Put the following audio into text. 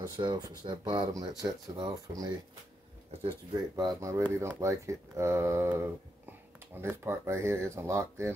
Myself, it's that bottom that sets it off for me. It's just a great bottom. I really don't like it. On this part right here isn't locked in.